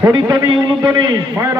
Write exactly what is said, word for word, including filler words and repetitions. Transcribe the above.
হরিধ্বনি, উলুধ্বনি মায়ের।